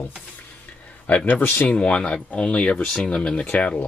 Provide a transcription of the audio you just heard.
I've never seen one. I've only ever seen them in the catalog.